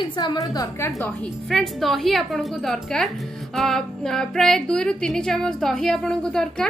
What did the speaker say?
ଜିନିଷ ଆମର ଦରକାର ଦହି। ଫ୍ରେଣ୍ଡସ୍, ଦହି ଆପଣଙ୍କୁ ଦରକାର, ପ୍ରାୟ 2ରୁ 3 ଚାମଚ ଦହି ଆପଣଙ୍କୁ ଦରକାର।